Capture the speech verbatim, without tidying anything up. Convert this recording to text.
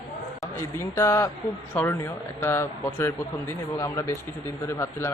এই দিনটা খুব স্মরণীয় একটা বছরের প্রথম দিন এবং আমরা বেশ কিছু দিন ধরে ভাবছিলাম।